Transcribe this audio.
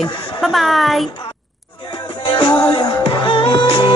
Bye-bye.